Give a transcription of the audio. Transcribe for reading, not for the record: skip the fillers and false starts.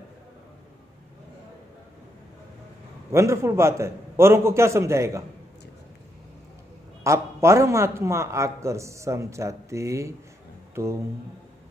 Wonderful बात है। औरों को क्या समझाएगा? आप परमात्मा आकर समझाते तुम।